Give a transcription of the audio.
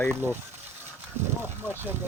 Hayırlı olsun. Oh maşallah.